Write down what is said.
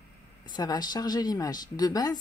Ça va charger l'image. De base,